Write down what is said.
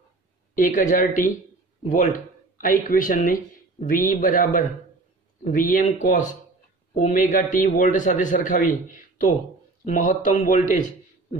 1000 T volt. આ ઇક્વેશનને વી બરાબર Vm cos omega t volt સાથે સરખાવીએ તો મહત્તમ વોલ્ટેજ.